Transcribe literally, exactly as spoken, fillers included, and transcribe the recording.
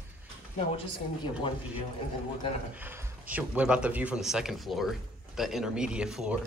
No, we're just gonna get one view and then we're gonna... Shoot, what about the view from the second floor? The intermediate floor?